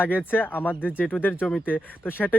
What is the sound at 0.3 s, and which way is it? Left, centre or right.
Speech, left.